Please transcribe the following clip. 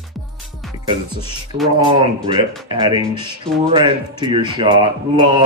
Because it's a strong grip, adding strength to your shot. Long.